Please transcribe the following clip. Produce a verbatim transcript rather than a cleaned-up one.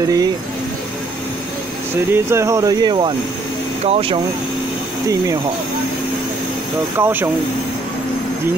离，驶离最后的夜晚，高雄地面化的高雄。